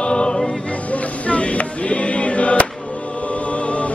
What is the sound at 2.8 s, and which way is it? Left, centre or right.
Choir, left.